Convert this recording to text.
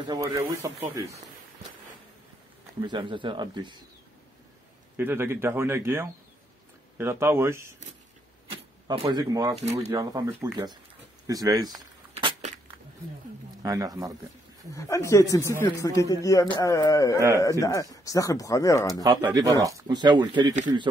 Warraw-is, tameṭṭut-is. Kmi sɛa Abdis. Yella dagi Ddaḥun-agi, yella Ṭawec. Après zik Mɣarasen wigi, la famille Pugat. Di sebɛa-is. Ana yerḥem Rebbi. Amek d times i ten-yeṭṭfen kan tagi, sdaxel n uxxam i rɣan? Xaṭi, di berra. Usawen, qualité usawen.